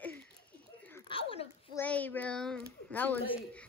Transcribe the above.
I want to play, bro. That was.